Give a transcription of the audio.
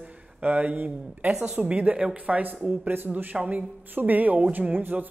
E essa subida é o que faz o preço do Xiaomi subir, ou de muitos outros.